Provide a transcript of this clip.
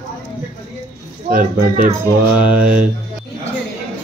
Sir birthday boy.